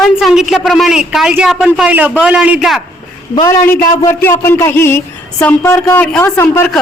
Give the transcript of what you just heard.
आपण सांगितल्याप्रमाणे काल जे आपण पाहिलं बल आणि दाब, बल आणि दाबवरती आपण काही संपर्क आणि असंपर्क.